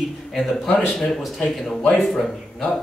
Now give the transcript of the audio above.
And the punishment was taken away from you, not